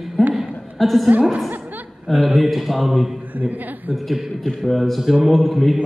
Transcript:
Hè? Had je het verwacht? Nee, totaal niet. Nee. Want ik heb zoveel mogelijk meegemaakt.